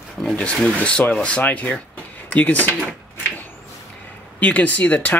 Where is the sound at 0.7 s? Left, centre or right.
Centre.